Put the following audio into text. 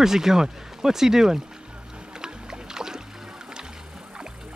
Where's he going? What's he doing?